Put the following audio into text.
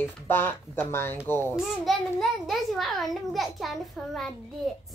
Back the mangoes. Yeah, then she want them get candy from my dates.